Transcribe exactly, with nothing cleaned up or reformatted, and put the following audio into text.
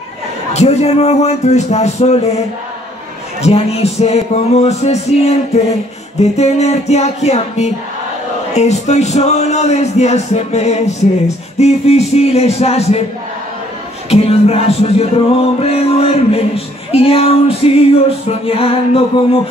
Yo ya no aguanto esta soledad, ya ni sé cómo se siente de tenerte aquí a mí. Estoy solo desde hace meses, difícil es aceptar que en los brazos de otro hombre duermes y aún sigo soñando como.